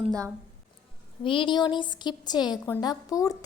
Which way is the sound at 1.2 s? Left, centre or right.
Left.